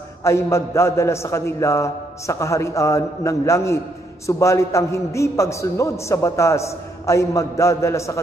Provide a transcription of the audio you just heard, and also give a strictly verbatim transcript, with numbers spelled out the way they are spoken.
ay magdadala sa kanila sa kaharian ng langit. Subalit ang hindi pagsunod sa batas ay magdadala sa